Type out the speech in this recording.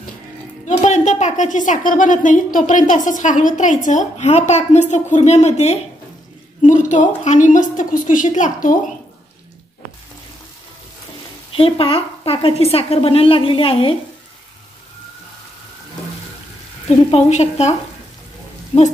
जोपर्यंत पाकाची साखर बनत नाही तोपर्यंत असंच हलवत राहायचं. हा पाक मस्त खुरम्यामध्ये मुरतो आणि मस्त खुसखुशीत लागतो. हे पाकाची साखर बनायला लागलेली आहे, तुम्ही पाहू शकता. मस्त.